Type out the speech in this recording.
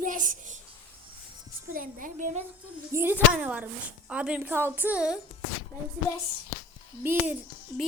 5. Süper Ender. Benim 7 tane varmış. Abi benimki 6. Benimki 5. 1.